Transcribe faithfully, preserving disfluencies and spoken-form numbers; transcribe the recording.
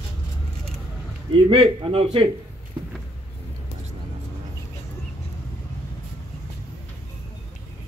Ειμί αναυσίν.